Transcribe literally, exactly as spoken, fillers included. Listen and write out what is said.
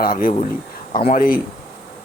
আগে বলি, আমার এই।